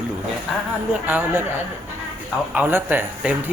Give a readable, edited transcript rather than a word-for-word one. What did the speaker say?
ๆไงเลือกเอาเลือกเอา เอาแล้วแต่เต็มที่